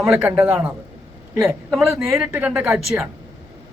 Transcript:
നമ്മൾ കണ്ടതാണത്, അല്ലേ? നമ്മൾ നേരിട്ട് കണ്ട കാഴ്ചയാണ്.